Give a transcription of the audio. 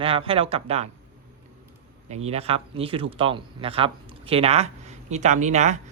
นะครับ ให้เรากลับด้าน อย่างนี้นะครับ นี่คือถูกต้องนะครับ โอเคนะ นี่ตามนี้นะ